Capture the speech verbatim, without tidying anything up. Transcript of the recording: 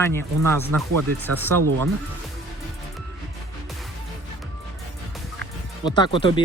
У нас знаходиться салон. Отак от.